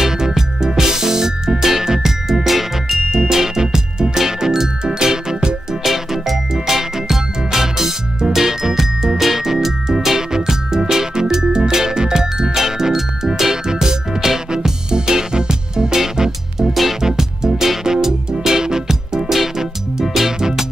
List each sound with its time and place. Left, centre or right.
0.0 s music: centre
3.3 s music: centre
5.9 s music: centre
19.2 s music: centre